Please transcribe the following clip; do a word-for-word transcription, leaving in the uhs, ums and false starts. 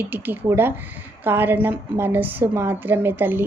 కూడా కారణం మనస్సు మాత్రమే తల్లి.